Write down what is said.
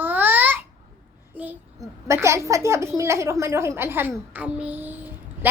Baca Al-Fatihah. Bismillahirrahmanirrahim. Alhamdulillah. Amin.